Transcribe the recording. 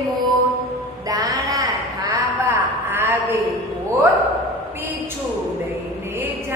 મોર, દાણા ખાવા આવે મોર, પીછું દઈને.